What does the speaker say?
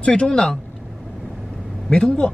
最终呢，没通过。